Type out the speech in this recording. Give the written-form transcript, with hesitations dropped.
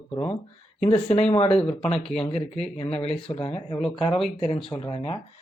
போகிறோம். இந்த சினை மாடு விற்பனைக்கு எங்கே இருக்குது, என்ன விலை சொல்கிறாங்க, எவ்வளோ கறவை திறன் சொல்கிறாங்க,